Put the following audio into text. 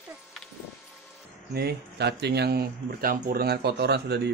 Nih, cacing yang bercampur dengan kotoran sudah.